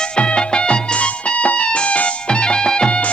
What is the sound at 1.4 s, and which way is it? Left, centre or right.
Music, left.